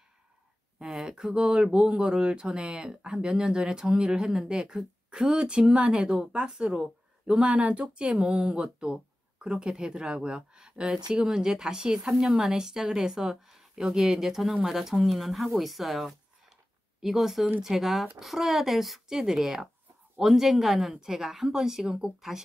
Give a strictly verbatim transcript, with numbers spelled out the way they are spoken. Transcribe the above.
예, 그걸 모은 거를 전에 한 몇 년 전에 정리를 했는데 그, 그 집만 해도 박스로 요만한 쪽지에 모은 것도 그렇게 되더라고요. 예, 지금은 이제 다시 삼 년 만에 시작을 해서 여기에 이제 저녁마다 정리는 하고 있어요. 이것은 제가 풀어야 될 숙제들이에요. 언젠가는 제가 한 번씩은 꼭 다시.